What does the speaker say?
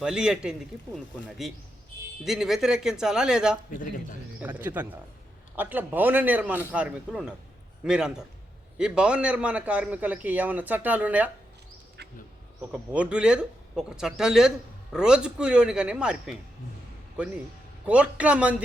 బలి అట్టేందుకు పూనుకున్నది. దీన్ని వ్యతిరేకించాలా లేదా? ఖచ్చితంగా. అట్లా భవన నిర్మాణ కార్మికులు ఉన్నారు మీరందరూ. ఈ భవన నిర్మాణ కార్మికులకి ఏమైనా చట్టాలు ఉన్నాయా? ఒక బోర్డు లేదు, ఒక చట్టం లేదు. రోజు కూలినిగానే మారిపోయింది. కొన్ని కోట్ల మంది.